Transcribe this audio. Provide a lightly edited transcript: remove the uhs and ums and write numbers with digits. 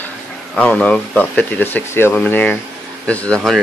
I don't know, about 50 to 60 of them in here. This is 100.